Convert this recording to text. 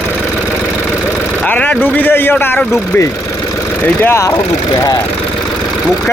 আর না ডুবি দে, ওটা আরো ডুববে, এইটা আরো ডুববে। হ্যাঁ, মুখ।